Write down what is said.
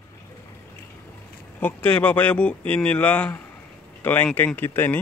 Oke Bapak Ibu, inilah kelengkeng kita ini.